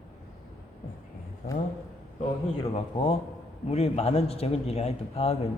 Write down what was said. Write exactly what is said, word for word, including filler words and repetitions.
이렇게 해서 또 휴지로 받고 물이 많은지 적은지를 하여튼 파악은.